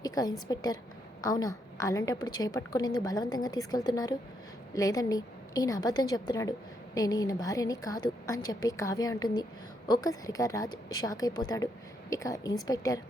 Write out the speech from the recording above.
ఇక ఇన్స్పెక్టర్, అవునా, అలాంటప్పుడు చేపట్టుకునేందుకు బలవంతంగా తీసుకెళ్తున్నారు? లేదండి, ఈయన అబద్ధం చెప్తున్నాడు, నేను ఈయన భార్యని కాదు అని చెప్పి కావ్య అంటుంది. ఒక్కసారిగా రాజ్ షాక్ అయిపోతాడు. ఇక ఇన్స్పెక్టర్.